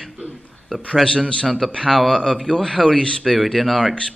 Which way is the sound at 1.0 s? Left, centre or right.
Centre.